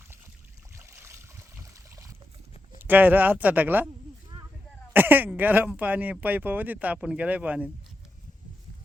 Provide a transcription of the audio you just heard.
काय रे, आज चटकला? गरम पाणी पाईपामध्ये तापून गेलंय पाणी.